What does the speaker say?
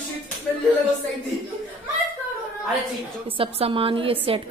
सब सामान ये सेट।